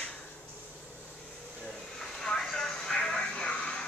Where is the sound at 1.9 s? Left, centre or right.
Centre.